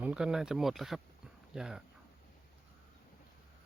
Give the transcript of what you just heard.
มันก็น่าจะหมดแล้วครับหญ้า